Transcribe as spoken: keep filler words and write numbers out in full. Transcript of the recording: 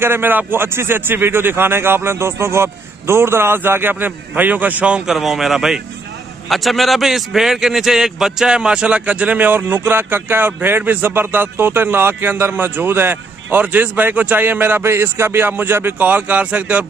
करे मेरा आपको अच्छी से अच्छी वीडियो दिखाने का, अपने दोस्तों को दूर दराज जाके अपने भाइयों का शौक करवाऊं मेरा भाई। अच्छा मेरा भाई, इस भेड़ के नीचे एक बच्चा है माशाल्लाह कजले में और नुकरा कक्का है और भेड़ भी जबरदस्त तोते नाक के अंदर मौजूद है। और जिस भाई को चाहिए मेरा भाई, इसका भी आप मुझे अभी कॉल कर सकते हो। और।